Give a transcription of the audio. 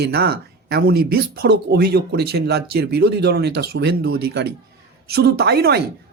না, এমনই বিস্ফোরক অভিযোগ করেছেন রাজ্যের বিরোধী দলনেতা শুভেন্দু অধিকারী। শুধু তাই নয়,